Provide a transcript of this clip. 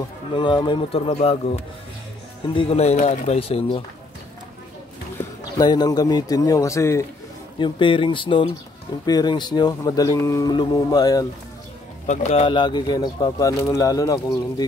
Mga may motor na bago, hindi ko na ina-advise sa inyo na yun ang gamitin nyo kasi yung pairings nun, yung pairings nyo, madaling lumuma yan. Pagka lagi kayo nagpapaano nun, lalo na kung hindi